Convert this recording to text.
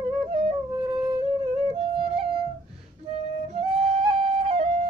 (no speech)